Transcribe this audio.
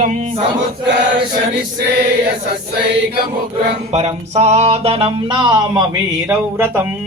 సముత్కర్ష నిశ్రేయసైకముగ్రం. పరం సాధనం నామ వీరవ్రతం.